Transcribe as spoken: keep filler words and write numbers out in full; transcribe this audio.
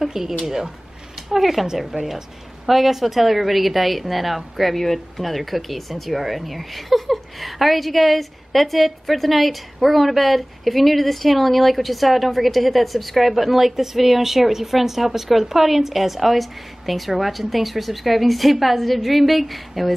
Cookie to give you, though. Oh, here comes everybody else. Well, I guess we'll tell everybody goodnight, and then I'll grab you another cookie since you are in here. All right, you guys, that's it for tonight. We're going to bed. If you're new to this channel and you like what you saw, don't forget to hit that subscribe button, like this video, and share it with your friends to help us grow the audience. As always, thanks for watching. Thanks for subscribing. Stay positive, dream big, and we'll